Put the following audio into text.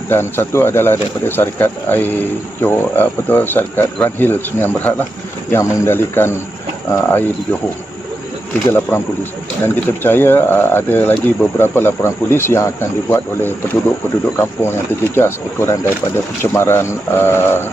Dan satu adalah daripada syarikat air Johor, apa tu, syarikat Ranhill Sdn Berhad lah yang mengendalikan air di Johor. Tiga laporan polis dan kita percaya ada lagi beberapa laporan polis yang akan dibuat oleh penduduk-penduduk kampung yang terjejas ekoran daripada pencemaran.